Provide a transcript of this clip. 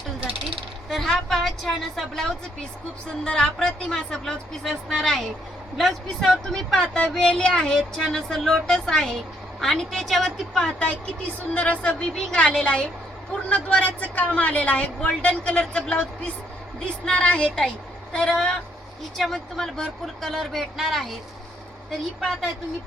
जातील. तर हा पहा छान असा ब्लाऊज पीस, खूप सुंदर अप्रतिम असा ब्लाऊज पीस असणार आहे. ब्लाऊज पीसावर तुम्ही पाहता वेली आहेत, छान असं लोटस आहे आणि त्याच्यावरती पाहताय किती सुंदर असं विविंग आलेलं आहे. पूर्ण दोऱ्याचं काम आलेलं आहे. गोल्डन कलरचं ब्लाऊज पीस दिसणार आहे ताई. तर हिच्यामध्ये तुम्हाला भरपूर कलर भेटणार आहेत. तर ही पाहताय तुम्ही.